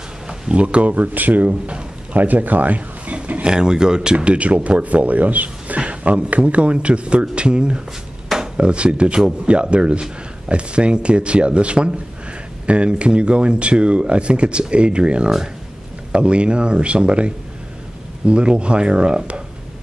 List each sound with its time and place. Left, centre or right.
0.3 s speech: right
3.4 s speech: right